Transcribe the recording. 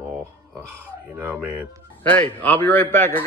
Ugh, you know, man. Hey, I'll be right back. I